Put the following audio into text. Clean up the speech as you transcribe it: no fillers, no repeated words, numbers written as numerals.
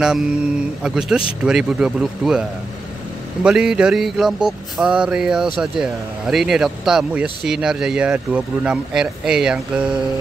6 Agustus 2022. Kembali dari kelompok area saja. Hari ini ada tamu ya, Sinarjaya 26 RE yang ke